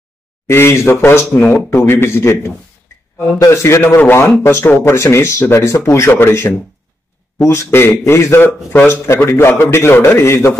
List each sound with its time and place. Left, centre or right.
0.5 s speech: left
3.8 s speech: left